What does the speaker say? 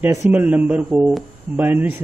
Decimal number को binary.